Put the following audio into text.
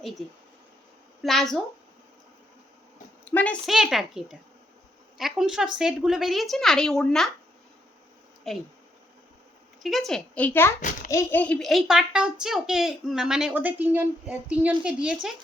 এই যে প্লাজো, মানে সেট আর কি এটা। এখন সব সেটগুলো বেরিয়েছে না, আর এই ওড়না, এই ঠিক আছে। এইটা এই এই এই পার্টটা হচ্ছে ওকে, মানে ওদের তিনজনকে দিয়েছে।